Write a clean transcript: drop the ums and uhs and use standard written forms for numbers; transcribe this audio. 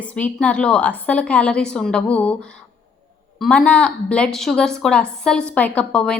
స్వీట్నర్లో అస్సలు క్యాలరీస్ ఉండవు. మన బ్లడ్ షుగర్స్ కూడా అస్సలు స్పైకప్ అవ్వవు.